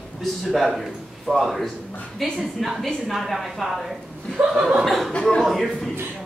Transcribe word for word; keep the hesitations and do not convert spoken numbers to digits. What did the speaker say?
This is about your father, isn't it? This is not, this is not about my father. Oh, we're all here for you.